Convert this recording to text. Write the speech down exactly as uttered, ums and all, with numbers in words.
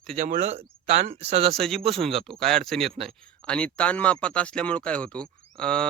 त्याच्यामुळं ताण सहजासहजी बसून जातो, काय अडचण येत नाही. आणि ताण मापात असल्यामुळं काय होतो?